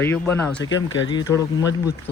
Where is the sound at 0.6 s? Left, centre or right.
Left.